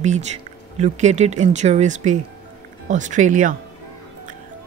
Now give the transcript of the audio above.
Beach, located in Jervis Bay, Australia.